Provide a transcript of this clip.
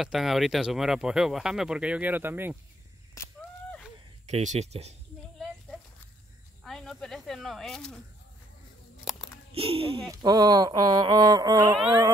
Están ahorita en su mero apogeo. Bájame porque yo quiero también. ¿Qué hiciste? Mis lentes. Ay, no, pero este no es. Oh, oh, oh, oh, oh.